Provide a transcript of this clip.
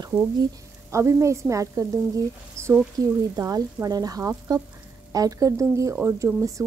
होगी। अभी मैं इसमें ऐड कर दूँगी सोक की हुई दाल 1.5 कप ऐड कर दूँगी और जो मसूर।